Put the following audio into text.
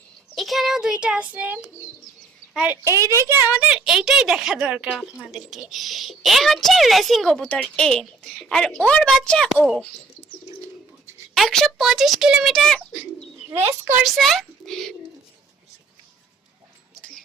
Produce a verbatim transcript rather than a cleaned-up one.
এখানেও দুইটা আছে। আর এই দিকে আমাদের এইটাই দেখা দরকার আপনাদেরকে। এ হচ্ছে রেসিং কবুতর এ, আর ওর বাচ্চা ও একশো পঁচিশ কিলোমিটার রেস করছে।